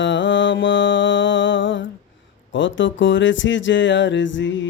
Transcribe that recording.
আমার, কত করেছি যে আরজি।